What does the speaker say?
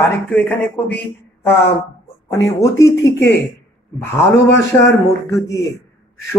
আরেকটু এখানে কবি মানে অতিথিকে ভালোবাসার মধ্য দিয়ে।